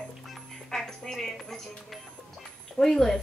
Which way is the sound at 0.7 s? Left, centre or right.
Centre.